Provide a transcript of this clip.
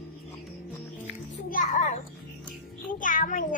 Xin chào mình.